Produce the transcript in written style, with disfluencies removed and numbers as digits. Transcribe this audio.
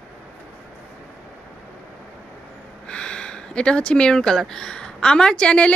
এটা হচ্ছে maroon colour. আমার চ্যানেলে।